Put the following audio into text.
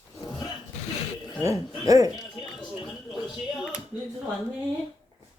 응, 응. 물 들어왔네.